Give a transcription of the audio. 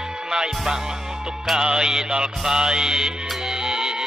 ខ្នាយបាំងទុកកាយដល់ខ្សែ។